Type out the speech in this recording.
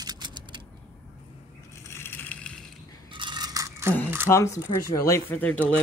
Thomas and Percy are late for their delivery.